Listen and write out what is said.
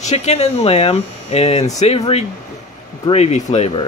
Chicken and lamb in savory gravy flavor.